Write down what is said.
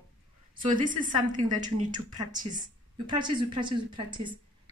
So this is something that you need to practice. You practice, you practice, you practice.